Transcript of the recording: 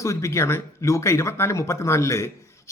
സൂചിപ്പിക്കുകയാണ്. ലൂക്ക 24:34.